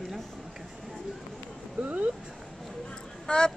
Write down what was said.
Hop.